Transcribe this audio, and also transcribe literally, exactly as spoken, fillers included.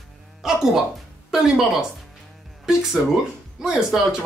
Acum, pe limba noastră, pixelul nu este altceva.